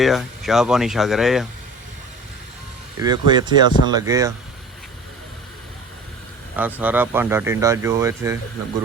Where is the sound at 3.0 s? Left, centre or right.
Centre.